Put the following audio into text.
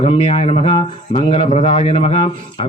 గమ్యాయ నమః. మంగళప్రదాయ నమః.